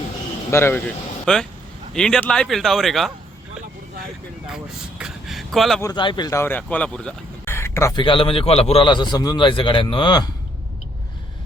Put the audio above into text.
बऱ्यापैकी. होय, इंडियातला Eiffel tower आहे का? कोल्हापूरचा आयफेल टावर आहे कोल्हापूरचा. ट्रॅफिक आलं म्हणजे कोल्हापूर आलं असं समजून जायचं गाड्यांना.